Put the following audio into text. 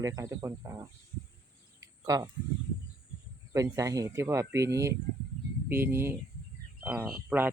เลยค่ะทุกคนค่ะ ก็ เป็นสาเหตุที่ว่าปีนี้ ปลา